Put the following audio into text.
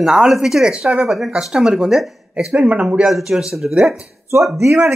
4 feature எக்ஸ்ட்ராவே பார்த்தீங்கன்னா கஸ்டமருக்கு வந்து எக்ஸ்பிளைன் பண்ண முடியாத சுச்சுவேஷன் இருக்குது. ஸோ தீபாவளி.